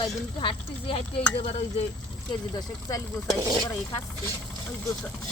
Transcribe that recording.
কয়েকদিন একটু হাঁটতেছি, হাঁটতে ওই যে এবার ওই যে কেজি 10 চাল গোছাইছি, এবার এই খাচ্ছি ওই গোছা।